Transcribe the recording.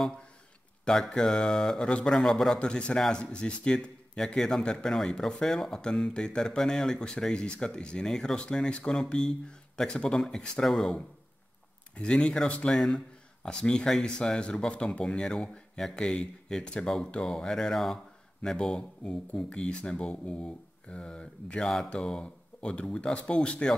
Tak rozborem v laboratoři se dá zjistit, jaký je tam terpenový profil a ty terpeny, jelikož se dají získat i z jiných rostlin než z konopí, tak se potom extrahujou z jiných rostlin a smíchají se zhruba v tom poměru, jaký je třeba u toho Herrera, nebo u Cookies, nebo u Gelato odrůd a spousty a